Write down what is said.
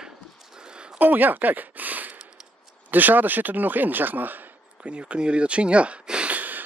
Oh ja, kijk. De zaden zitten er nog in, zeg maar. Ik weet niet, kunnen jullie dat zien? Ja.